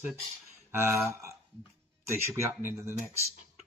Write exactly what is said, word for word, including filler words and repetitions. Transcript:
Uh, they should be happening in the next